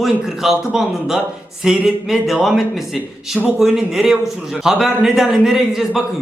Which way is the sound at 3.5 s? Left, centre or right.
Centre.